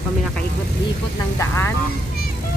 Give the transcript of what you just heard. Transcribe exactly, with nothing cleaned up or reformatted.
Kami nakaikot-ikot ng daan.